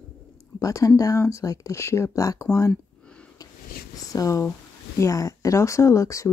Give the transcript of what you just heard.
button downs, like the sheer black one. So yeah, it also looks